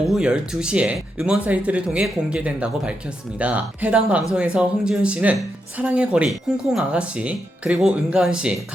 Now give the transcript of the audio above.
오후 12시에 음원 사이트를 통해 공개된다고 밝혔습니다. 해당 방송에서 홍지윤 씨는 사랑의 거리, 홍콩 아가씨, 그리고 은가은 씨,